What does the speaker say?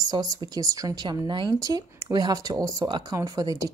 Source, which is strontium-90. We have to also account for the